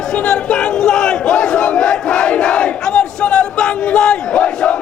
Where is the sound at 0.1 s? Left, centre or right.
Centre.